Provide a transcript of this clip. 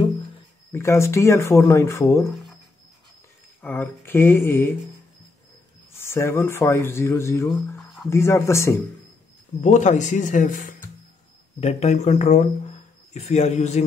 Because TL494 or KA7500, these are the same. Both ICs have dead time control. If we are using